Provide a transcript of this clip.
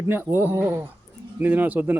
ఓహో, ఇన్ని దినాలు సొద్దున.